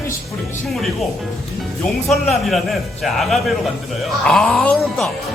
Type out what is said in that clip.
식물이고 용설란이라는 제 아가베로 만들어요. 아, 어렵다.